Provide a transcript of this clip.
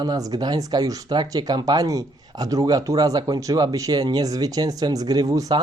Z Gdańska już w trakcie kampanii, a druga tura zakończyłaby się niezwycięstwem Zgrywusa?